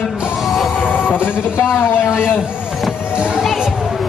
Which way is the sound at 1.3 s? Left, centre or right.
Right.